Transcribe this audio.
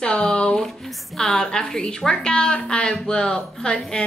So after each workout, I will put in